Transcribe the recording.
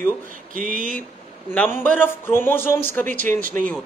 कि number of chromosomes कभी change नहीं होता।